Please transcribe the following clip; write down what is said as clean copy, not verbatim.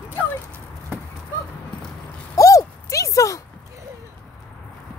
Oh, Diesel!